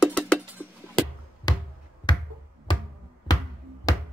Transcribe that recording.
(no speech)